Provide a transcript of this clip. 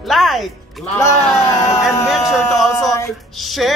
Like! And make sure to also share.